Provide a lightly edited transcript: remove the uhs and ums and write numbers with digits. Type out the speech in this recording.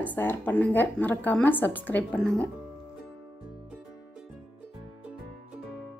Share பண்ணுங்கள், மறக்காமல் subscribe பண்ணுங்கள்.